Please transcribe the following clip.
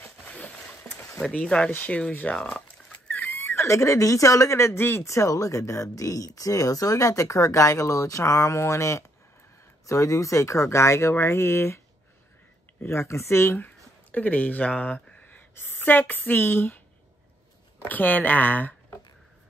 But these are the shoes, y'all. Look at the detail. Look at the detail. Look at the detail. So it got the Kurt Geiger little charm on it. So it do say Kurt Geiger right here. Y'all can see. Look at these, y'all. Sexy. Can I?